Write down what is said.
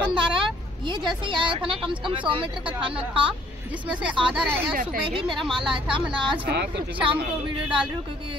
पसंद आ रहा है। ये जैसे ही आया था ना, कम से कम 100 मीटर का थाना था, जिसमें से आधा रह गया। सुबह ही मेरा माल आया था, मैंने आज शाम को वीडियो डाल रही हूँ क्योंकि।